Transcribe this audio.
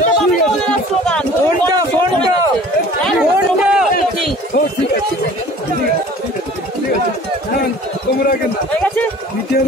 ফোনটা ফোনটা ফোনটা। ও ঠিক আছে, ঠিক আছে, ঠিক আছে। তোমরা হয়ে গেছে।